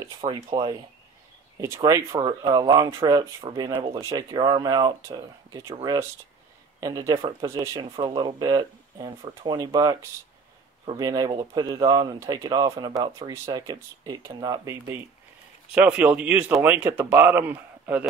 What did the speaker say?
It's Freeplay. It's great for long trips, for being able to shake your arm out, to get your wrist into different position for a little bit, and for 20 bucks, for being able to put it on and take it off in about 3 seconds, it cannot be beat. So if you'll use the link at the bottom of